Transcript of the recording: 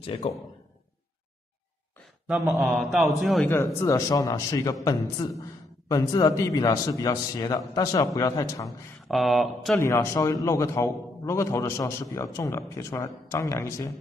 结构。那么到最后一个字的时候呢，是一个本字，本字的第一笔呢是比较斜的，但是不要太长。这里呢稍微露个头，露个头的时候是比较重的，撇出来张扬一些。